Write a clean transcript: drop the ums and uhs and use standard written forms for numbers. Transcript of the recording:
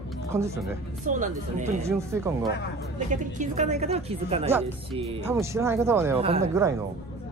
感じですよね。そうなんですよね。本当に純正感が。で、逆に気づかない方は気づかないですし。多分知らない方はね、わかんないぐらいの。